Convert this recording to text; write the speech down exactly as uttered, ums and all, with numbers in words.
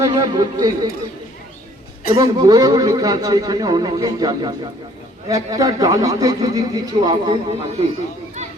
বলতেন এবং বইয়েও লেখা আছে, এখানে অনেকেই জানে, একটা ডালিতে যদি কিছু আপেল থাকে।